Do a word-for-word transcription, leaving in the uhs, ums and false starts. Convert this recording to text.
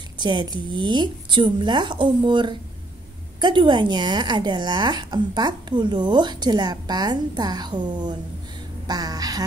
Jadi, jumlah umur keduanya adalah empat puluh delapan tahun. Paham?